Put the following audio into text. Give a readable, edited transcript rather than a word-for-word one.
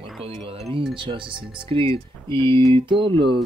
El Código Da Vinci, Assassin's Creed y todos los